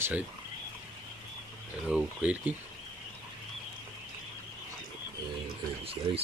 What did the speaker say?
Side. Hello, create kik.